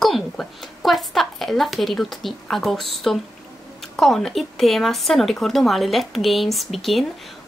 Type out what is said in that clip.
Comunque, questa è la Fairyloot di agosto, con il tema, se non ricordo male, Let Games Begin.